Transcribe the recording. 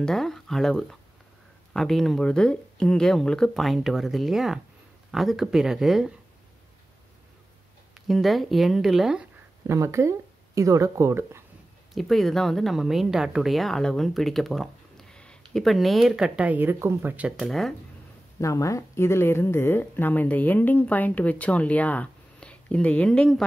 அந்த அளவு அப்படின்னும் பொழுது இங்கே உங்களுக்கு பாயிண்ட் வருது இல்லையா? அதுக்கு பிறகு இந்த எண்டில் நமக்கு இதோட கோடு. இப்போ இதுதான் வந்து நம்ம மெயின் டாட்டுடைய அளவுன்னு பிடிக்க போகிறோம். இப்போ நேர்கட்டாக இருக்கும் பட்சத்தில் நாம் இதிலிருந்து நம்ம இந்த எண்டிங் பாயிண்ட் வச்சோம் இல்லையா, இந்த எண்டிங்